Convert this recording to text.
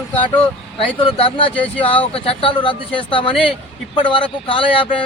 పాటు రైతులు ధర్నా చేసి ఆ ఒక చట్టాలు రద్దు చేస్తామని ఇప్పటి వరకు కాలయాపన.